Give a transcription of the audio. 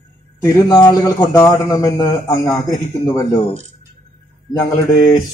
തിരുനാളുകൾ കൊണ്ടാടണമെന്ന് അങ്ങ് ആഗ്രഹിക്കുന്നുവല്ലോ. ഞങ്ങളുടെ